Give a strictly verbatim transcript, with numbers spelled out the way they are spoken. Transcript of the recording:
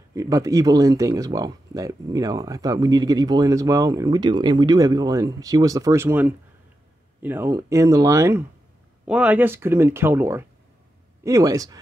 About the Evil-Lyn thing as well. That, you know, I thought we need to get Evil-Lyn as well, and we do, and we do have Evil-Lyn. She was the first one, you know, in the line. Well, I guess it could have been Keldor. Anyways,